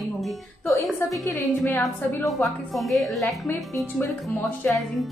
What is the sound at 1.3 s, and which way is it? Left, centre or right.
Speech, left.